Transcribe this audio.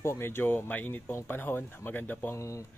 Po, medyo mainit po ang panahon, maganda po ang